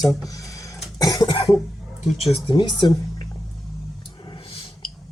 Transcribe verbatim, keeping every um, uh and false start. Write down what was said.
Тут чисте місце.